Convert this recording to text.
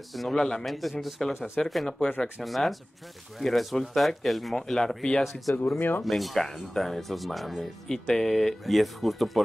Te nubla la mente, sientes que algo se acerca y no puedes reaccionar. Y resulta que la arpía sí te durmió. Me encantan esos mames. Y te... Y es justo por